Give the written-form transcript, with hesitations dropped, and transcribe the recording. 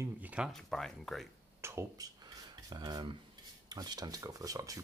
You can actually buy it in great tubs. I just tend to go for the sort of